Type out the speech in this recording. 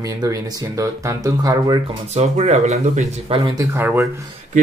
Viene siendo tanto en hardware como en software, hablando principalmente en hardware, que